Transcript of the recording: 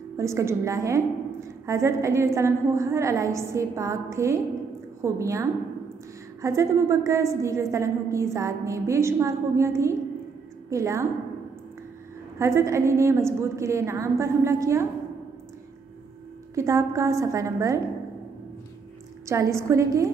और इसका जुमला है, हज़रत अली रज़ियल्लाहु अन्हु हर आलाइश से पाक थे। खूबियाँ। हज़रत अबू बकर सिद्दीक़ रज़ियल्लाहु अन्हु की ज़ात में बेशुमार खूबियाँ थीं। पहला, हज़रत अली ने मजबूत किले नाम पर हमला किया। किताब का सफ़ा नंबर 40 खोलेंगे।